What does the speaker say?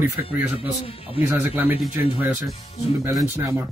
Effect kuri ase, plus apni sai ase climatic change hoi ase, juntu balance nai amar.